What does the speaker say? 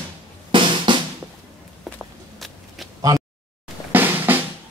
(no speech)